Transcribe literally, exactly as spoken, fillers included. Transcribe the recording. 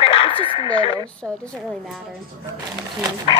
It's just little, so it doesn't really matter.